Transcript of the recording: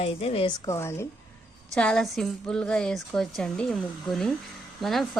అయితే వేసుకోవాలి. చాలా సింపుల్గా వేసుకోవచ్చండి ఈ ముగ్గుని మనం.